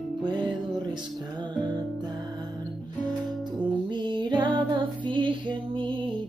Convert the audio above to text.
Puedo rescatar tu mirada fija en mí.